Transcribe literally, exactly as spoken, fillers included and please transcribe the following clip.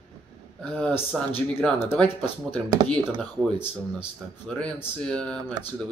Сан-Джимиграно. Давайте посмотрим, где это находится у нас. Так, Флоренция. Мы отсюда.